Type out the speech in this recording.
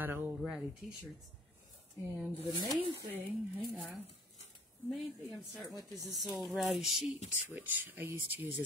Of old ratty t-shirts. And the main thing, hang on, the main thing I'm starting with is this old ratty sheet, which I used to use as